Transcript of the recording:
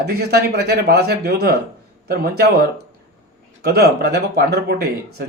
अध्यक्षस्थानी प्राचार्य बाळासाहेब देवधर, तर मंचावर कदम, प्राध्यापक पांढरपोटे,